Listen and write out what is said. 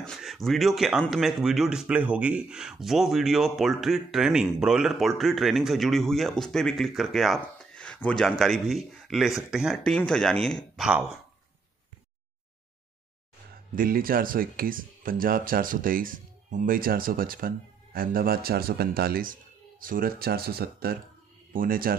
Video के अंत में एक वीडियो डिस्प्ले होगी, वो video poultry training, broiler poultry training से जुड़ी हुई है, उस पर भी क्लिक करके आप वो जानकारी भी ले सकते हैं। टीम से जानिए भाव। दिल्ली 421, पंजाब 423, मुंबई 455, अहमदाबाद 445, सूरत 470, पुणे 4।